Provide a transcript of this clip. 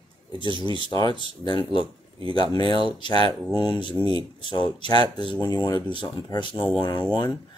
It just restarts. Then look, you got mail, chat, rooms, meet. So chat, this is when you want to do something personal, one-on-one.